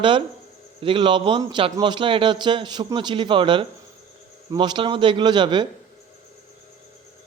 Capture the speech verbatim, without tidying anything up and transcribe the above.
এদিকে লবণ, চাট মশলা, এটা হচ্ছে শুকনো চিলি পাউডার। মশলার মধ্যে এগুলো যাবে।